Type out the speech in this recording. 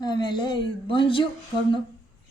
ಆಮೇಲೆ ಇದು ಮಂಜು ಕಣ್ಣು.